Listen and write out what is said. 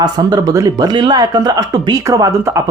ಆ ಸಂದರ್ಭದಲ್ಲಿ ಬರಲಿಲ್ಲ. ಯಾಕಂದ್ರೆ ಅಷ್ಟು ಭೀಕರವಾದಂಥ.